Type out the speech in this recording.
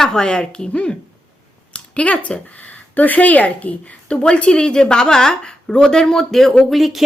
হয় আর কি। ঠিক আছে, তো সেই আর কি। তো বলছিলি যে বাবা রোদের মধ্যে ওগুলি খেয়ে।